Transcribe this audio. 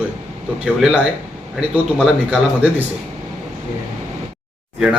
तो ठेवलेला आहे आणि तो तुम्हाला निकालामध्ये दिसेल. येणार.